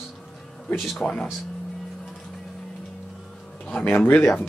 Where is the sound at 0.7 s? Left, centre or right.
Centre.